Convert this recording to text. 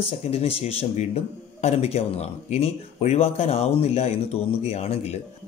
സെക്കൻഡിന് ശേഷം വീണ്ടും ആരംഭിക്കാവുന്നതാണ്. ഇനി ഒഴിവാക്കാനാവുന്നില്ല എന്ന് തോന്നുകയാണെങ്കിൽ.